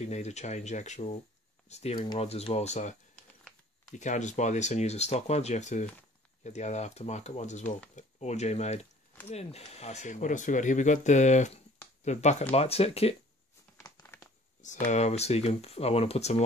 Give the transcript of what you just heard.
You need to change the actual steering rods as well, so you can't just buy this and use the stock ones. You have to get the other aftermarket ones as well. But all Gmade. And then what else we got here? We got the bucket light set kit. So obviously you can, I want to put some